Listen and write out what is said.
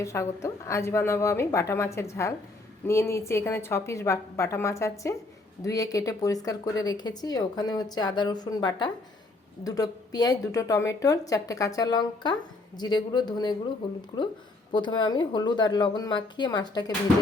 স্বাগত। আজ বানাবো আমি বাটা মাছের ঝাল। নিয়ে নিয়েছি এখানে 6 পিস বাটা মাছ আছে, ধুয়ে কেটে পরিষ্কার করে রেখেছি। ওখানে হচ্ছে আদা রসুন বাটা, দুটো পেঁয়াজ, দুটো টমেটো, 4টে কাঁচা লঙ্কা, জিরে গুঁড়ো, ধনে গুঁড়ো, হলুদ গুঁড়ো। প্রথমে আমি হলুদ আর লবণ মাখিয়ে মাছটাকে ভেজে।